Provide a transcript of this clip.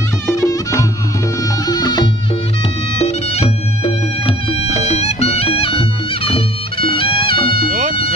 (no speech)